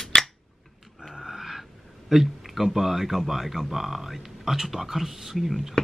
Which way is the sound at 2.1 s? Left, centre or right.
Centre.